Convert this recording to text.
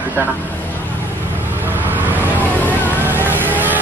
Di sana.